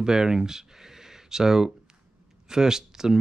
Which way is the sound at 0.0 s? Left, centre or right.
Right.